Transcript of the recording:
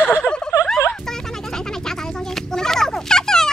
中央山脉跟海岸山脉夹杂的中间，我们叫纵谷。